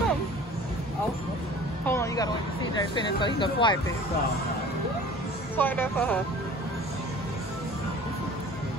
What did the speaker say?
Oh, hold on, you gotta wait till CJ finish so he can swipe it. Swipe that for her.